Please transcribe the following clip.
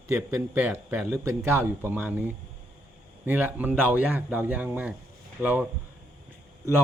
7เป็น8 8หรือเป็น9อยู่ประมาณนี้ นี่แหละมันเดายากเดายากมาก เรา